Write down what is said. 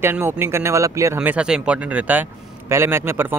10 में ओपनिंग करने वाला प्लेयर हमेशा से इंपॉर्टेंट रहता है। पहले मैच में परफॉर्म।